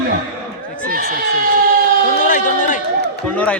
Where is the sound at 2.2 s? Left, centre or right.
Left.